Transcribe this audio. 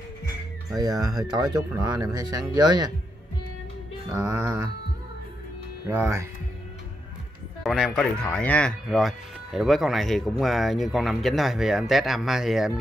Hơi tối chút nữa anh em thấy sáng giới nha. Đó. Rồi. Anh em có điện thoại nha. Rồi thì với con này thì cũng như con 59 thôi. Bây giờ em test âm ha, thì em.